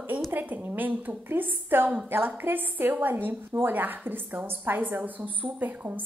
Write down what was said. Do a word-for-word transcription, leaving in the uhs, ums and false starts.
Entretenimento cristão. Ela cresceu ali no olhar cristão, os pais dela são super